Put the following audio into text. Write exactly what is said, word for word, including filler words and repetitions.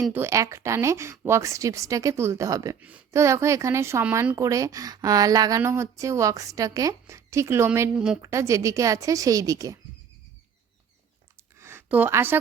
কিন্তু এক টানে ওয়াক্স স্ট্রিপসটাকে তুলতে হবে। তো দেখো, এখানে সমান করে লাগানো হচ্ছে ওয়াক্সটাকে, ঠিক লোমের মুখটা যেদিকে আছে সেই দিকে। তো আশা।